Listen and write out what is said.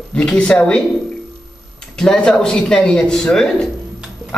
اللي كيساوي 3 أس 2 هي 9.